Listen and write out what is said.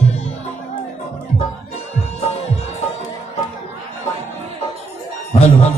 Hello.